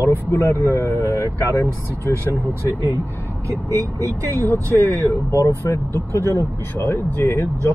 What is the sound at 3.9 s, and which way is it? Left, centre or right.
Speech, left.